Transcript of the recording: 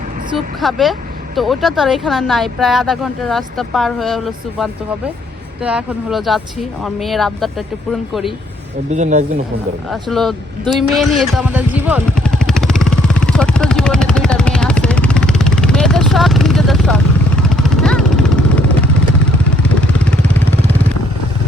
Soup খাবে, তো ওটা তো আর এখানে নাই, প্রায় আধা ঘন্টার রাস্তা পার হয়ে হলো স্যুপ আনতে হবে। তো এখন হলো যাচ্ছি, আমার মেয়ের আবদারটা একটু পূরণ করি। দুজন একজন ফোন ধরে। আসলে দুই মেয়ে নিয়ে তো আমাদের জীবন, ছোট্ট জীবনে দুইটা মেয়ে আছে, মেয়েদের শখ নিজেদের শখ। হ্যাঁ।